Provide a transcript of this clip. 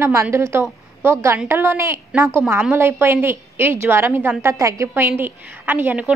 మందులతో ఓ గంటలోనే నాకు మామూలైపోయింది, ఈ జ్వరం ఇదంతా తగ్గిపోయింది అని.